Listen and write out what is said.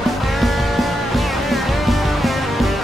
(no speech)